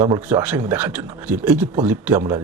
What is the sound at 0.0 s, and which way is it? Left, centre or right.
Speech, centre.